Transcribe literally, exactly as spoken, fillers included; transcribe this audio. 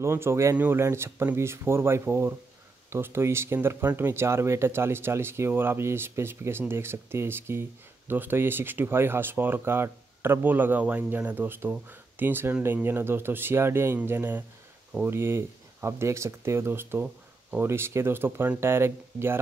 Launch हो गया new Holland छप्पन बीस four by four. दोस्तों इसके अंदर फ्रंट में चार वेट है चालीस चालीस की, और आप ये स्पेसिफिकेशन देख सकते हैं इसकी। दोस्तों ये sixty five horse power का टर्बो लगा हुआ इंजन है दोस्तों, तीन सिलेंडर इंजन है दोस्तों, C R D I engine है। और ये आप देख सकते हो दोस्तों। और इसके दोस्तों फ्रंट टायर है ग्यारह।